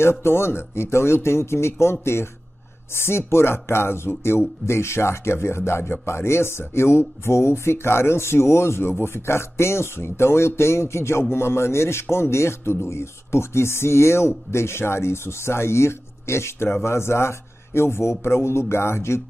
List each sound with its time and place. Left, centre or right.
0.0 s a man's voice: left